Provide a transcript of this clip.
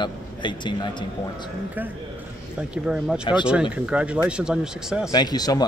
Up 18, 19 points. Okay. Thank you very much, Coach, and congratulations on your success. Thank you so much.